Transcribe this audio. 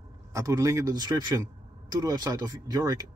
I put a link in the description to the website of Yorek